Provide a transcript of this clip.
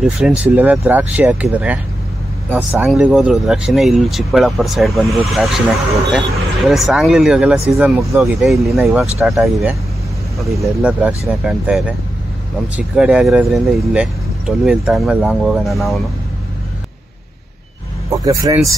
Friends, ಇಲ್ಲೆಲ್ಲ ದ್ರಾಕ್ಷಿ ಹಾಕಿದ್ದಾರೆ. ನಾವು ಸಾಂಗ್ಲಿಗೆ ಹೋದ್ರು ದ್ರಾಕ್ಷಿನೇ, ಇಲ್ಲಿ ಚಿಕ್ಕಬಳ್ಳಾಪುರ ಸೈಡ್ ಬಂದರು ದ್ರಾಕ್ಷಿನೇ ಸಿಗುತ್ತೆ. ಅಂದರೆ ಸಾಂಗ್ಲಿಲಿ ಇವಾಗೆಲ್ಲ ಸೀಸನ್ ಮುಗ್ದೋಗಿದೆ, ಇಲ್ಲಿನ ಇವಾಗ ಸ್ಟಾರ್ಟ್ ಆಗಿದೆ ನೋಡಿ. ಇಲ್ಲೆಲ್ಲ ದ್ರಾಕ್ಷಿನೇ ಕಾಣ್ತಾ ಇದೆ. ನಮ್ಮ ಚಿಕ್ಕ ಗಾಡಿ ಆಗಿರೋದ್ರಿಂದ ಇಲ್ಲೇ 12 ವೀಲ್ ತಗೊಂಡ್ಮೇಲೆ ಲಾಂಗ್ ಹೋಗೋಣ ನಾವು. Okay friends.